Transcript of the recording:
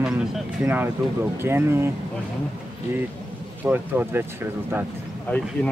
Imam finale dubla u Keniji i to je to od većih rezultata. A i na